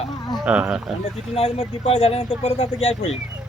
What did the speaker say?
हां हां हां. मग तिथून आज मग दीपावली झाल्यानंतर परत आता गॅप होईल.